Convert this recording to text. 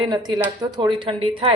નથી લાગતો, થોડી ઠંડી થાય.